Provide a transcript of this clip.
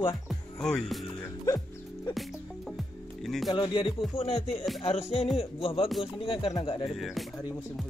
Buah. Oh iya. Ini kalau dia dipupuk nanti harusnya ini buah bagus. Ini kan karena nggak ada dipupuk hari musim hujan.